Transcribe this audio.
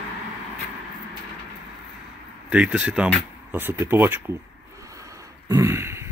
Dejte si tam zase tipovačku.